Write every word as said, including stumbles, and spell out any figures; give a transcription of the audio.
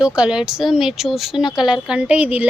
Two colours. మీరు చూస్తున్న colour కంటే ఇది.